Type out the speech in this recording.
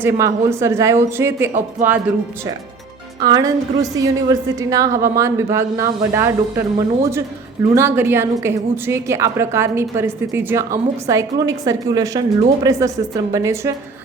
જે માહોલ સર્જાયો છે તે અપવાદરૂપ છે. આણંદ કૃષિ યુનિવર્સિટીના હવામાન વિભાગના વડા ડોક્ટર મનોજ લુણાગરિયાનું કહેવું છે કે આ પ્રકારની પરિસ્થિતિ જ્યાં અમુક cyclonic circulation low pressure system બને છે.